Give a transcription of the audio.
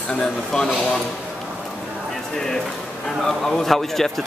And then the final one is here. And I How is Jeff to